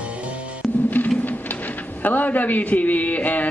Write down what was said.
Hello WTV, and